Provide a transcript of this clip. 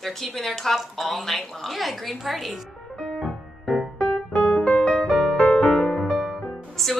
They're keeping their cup all night long. Yeah, green party. So